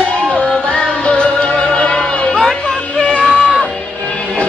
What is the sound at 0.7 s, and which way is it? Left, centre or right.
Music, centre.